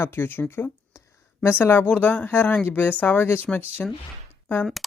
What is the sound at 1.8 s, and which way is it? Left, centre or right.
Speech, left.